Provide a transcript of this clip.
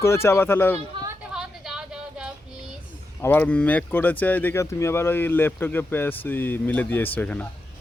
করেছে আবার তাহলে। আবার মেঘ করেছে এদিকে, তুমি আবার ওই ল্যাপটপে পেস মিলে দিয়ে এসছো এখানে।